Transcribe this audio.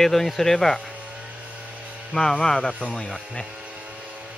程度にすればまあまあだと思いますね。